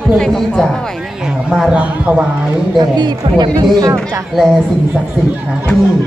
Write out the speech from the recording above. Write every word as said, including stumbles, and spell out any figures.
เพื่อที่จะ มารำถวายแด่ทวยเทพและสิ่งศักดิ์สิทธิ์นะที่